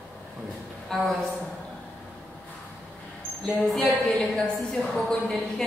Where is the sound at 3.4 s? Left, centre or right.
Centre.